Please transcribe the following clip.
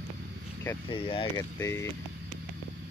Kheti ya kheti.